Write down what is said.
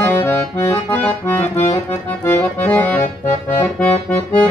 (no speech)